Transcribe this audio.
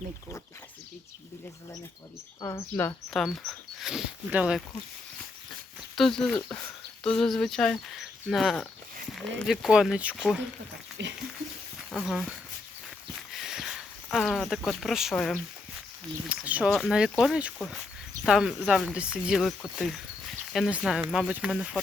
Котик сидить біля зелених воріт. А, да, там далеко. Тут зазвичай на віконечку. Ага. А, так от, про що я? Що на віконечку там завжди сиділи коти. Я не знаю, мабуть, в мене фото.